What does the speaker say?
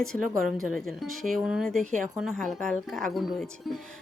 ছিল গরম জলের জন্য। সেই উনুনে দেখি এখনও হালকা হালকা আগুন রয়েছে।